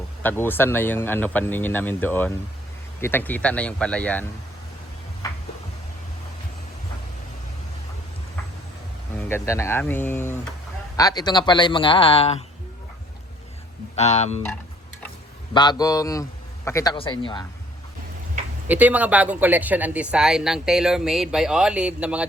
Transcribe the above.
Tagusan na yung ano paningin namin doon. Kitang-kita na yung palayan. Ang ganda ng aming. At ito nga pala yung mga bagong, pakita ko sa inyo ah. Ito yung mga bagong collection and design ng Tailor Made by Olive na mga